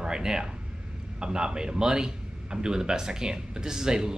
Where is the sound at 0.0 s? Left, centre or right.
Centre.